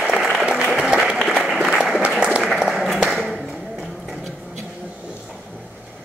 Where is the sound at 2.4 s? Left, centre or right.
Centre.